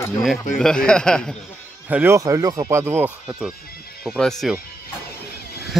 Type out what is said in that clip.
Не, да. Леха подвох этот попросил.